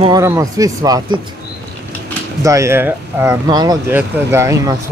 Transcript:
Moramo svi shvatiti da je malo dijete da ima.